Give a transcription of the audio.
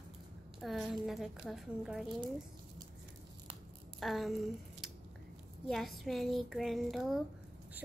Another Claw from Guardians. Yes, Manny Grendel.